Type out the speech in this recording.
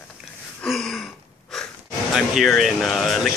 I'm here in